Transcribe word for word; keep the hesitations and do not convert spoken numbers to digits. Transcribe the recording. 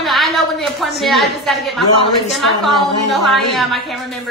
I know when the appointment is. I just got to get my phone. It's in my phone. You know how I am. I can't remember.